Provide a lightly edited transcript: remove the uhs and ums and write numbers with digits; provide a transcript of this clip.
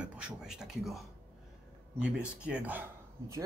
Poszukać takiego niebieskiego. Gdzie?